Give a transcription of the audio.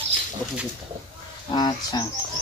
আচ্ছা।